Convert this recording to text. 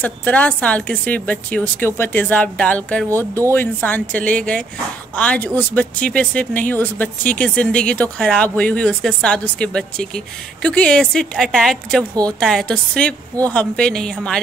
17 साल की सिर्फ बच्ची, उसके ऊपर तेज़ाब डालकर वो दो इंसान चले गए। आज उस बच्ची पे सिर्फ नहीं, उस बच्ची की ज़िंदगी तो ख़राब हुई हुई, उसके साथ उसके बच्चे की, क्योंकि एसिड अटैक जब होता है तो सिर्फ वो हम पे नहीं, हमारे।